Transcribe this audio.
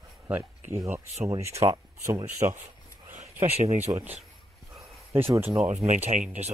Like, you got so much trap, so much stuff. Especially in these woods. These woods are not as maintained as